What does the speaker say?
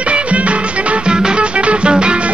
(no speech)